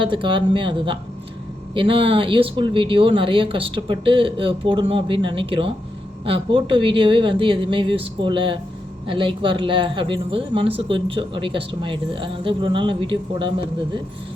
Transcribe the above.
அது காரணமே அதுதான். ஏன்னா யூஸ்ஃபுல் வீடியோ நிறைய கஷ்டப்பட்டு போடணும் அப்படின்னு நினைக்கிறோம். போட்ட வீடியோவே வந்து எதுவுமே வியூஸ் போகல, லைக் வரல அப்படின்னும்போது மனசு கொஞ்சம் அப்படியே கஷ்டமாயிடுது. அதனால தான் இவ்வளோ நாள் நான் வீடியோ போடாமல் இருந்தது.